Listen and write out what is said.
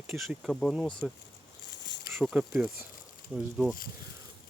Такі ж й кабаноси, що капець. Ось до.